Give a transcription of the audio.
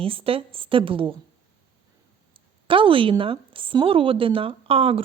Стебло. Калина, смородина, агрус.